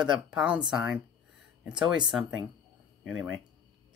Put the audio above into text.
With a pound sign. It's always something. Anyway.